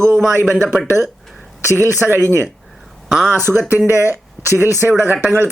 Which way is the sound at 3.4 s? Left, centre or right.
Right.